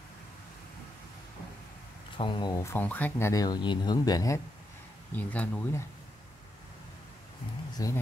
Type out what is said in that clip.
Phòng ngủ, phòng khách là đều nhìn hướng biển hết, nhìn ra núi này. Dưới này.